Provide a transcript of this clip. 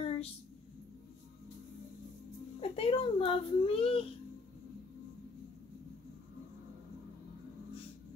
But they don't love me.